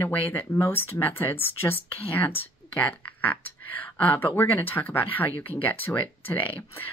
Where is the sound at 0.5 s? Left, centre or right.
Left.